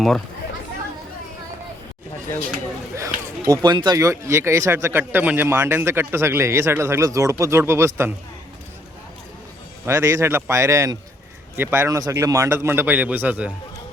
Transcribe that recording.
समोर ओपनचा यो एक ए साईडचा कट्ट म्हणजे मांड्यांचं कट्ट सगळे. हे साईडला सगळं जोडपं जोडपं बसतात. बघा, हे साईडला पायऱ्यान, हे पायऱ्यांना सगळं मांडत मांड पहिले बसायचं.